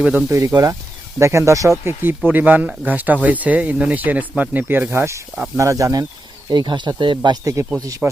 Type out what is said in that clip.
প্রতিবেদন তৈরি করা। দেখেন দর্শক, কি পরিমাণ ঘাসটা হয়েছে, ইন্দোনেশিয়ান স্মার্ট নেপিয়ার ঘাস। আপনারা জানেন এই ঘাসটাতে 22 থেকে 25%